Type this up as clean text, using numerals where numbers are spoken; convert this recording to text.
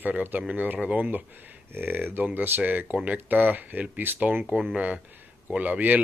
Inferior también es redondo, donde se conecta el pistón con la biela.